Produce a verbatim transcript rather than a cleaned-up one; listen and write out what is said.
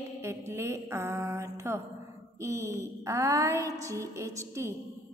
એટલે આઠ. E I G H T.